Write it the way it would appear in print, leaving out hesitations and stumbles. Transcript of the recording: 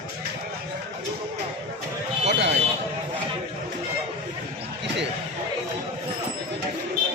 কটায়? কিসে?